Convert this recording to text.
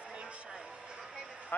Moonshine.